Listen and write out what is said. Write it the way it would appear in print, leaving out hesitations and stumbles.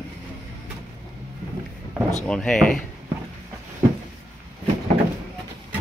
So on here.